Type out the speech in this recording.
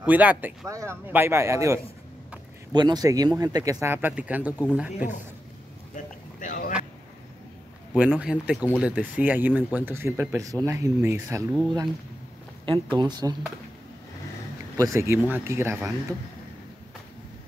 Cuídate. Bye, amigo. Bye, bye, adiós. Bueno, seguimos, gente, que estaba platicando con unas personas. Bueno, gente, como les decía, allí me encuentro siempre personas y me saludan. Entonces, pues seguimos aquí grabando.